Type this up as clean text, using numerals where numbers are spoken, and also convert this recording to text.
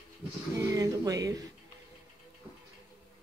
And wave.